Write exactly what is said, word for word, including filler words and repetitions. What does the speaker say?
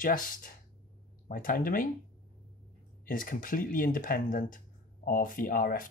Just my time domain. It is completely independent of the R F.